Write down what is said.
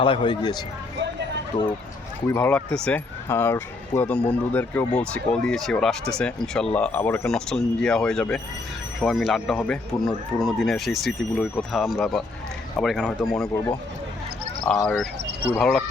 ঢালাই হয়ে গিয়েছে। তো খুবই ভালো লাগতেছে। আর পুরাতন বন্ধুদেরকেও বলছি, কল দিয়েছি, ওরা আসতেছে ইনশাল্লাহ। আবার একটা নস্টালজিয়া হয়ে যাবে, সবাই মিলে আড্ডা হবে, পুরনো পুরনো দিনের সেই স্মৃতিগুলোর কথা আমরা আবার এখানে হয়তো মনে করব। আর খুবই ভালো লাগতেছে।